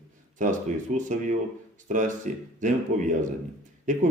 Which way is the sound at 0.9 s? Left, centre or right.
Right.